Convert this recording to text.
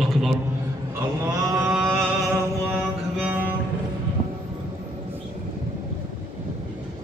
أكبر. الله أكبر.